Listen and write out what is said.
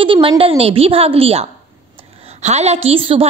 मंडल ने भी भाग लिया। हालांकि सुबह।